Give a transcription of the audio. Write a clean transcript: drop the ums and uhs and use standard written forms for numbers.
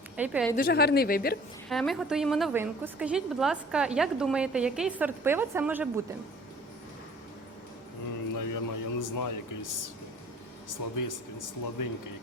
IPA – дуже гарний вибір. Ми готуємо новинку. Скажіть, будь ласка, як думаєте, який сорт пива це може бути? Наверное, я не знаю, якийсь сладенький.